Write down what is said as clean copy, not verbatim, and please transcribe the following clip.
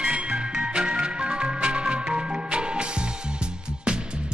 (no speech)